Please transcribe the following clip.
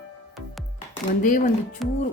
ಒಂದೇ ಒಂದು ಚೂರು.